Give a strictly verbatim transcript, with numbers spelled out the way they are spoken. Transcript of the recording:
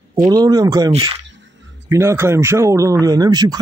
Oradan oraya mı kaymış? Bina kaymış ha, oradan oraya. Ne biçim